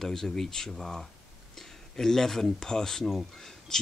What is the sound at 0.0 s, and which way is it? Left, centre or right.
Speech, centre.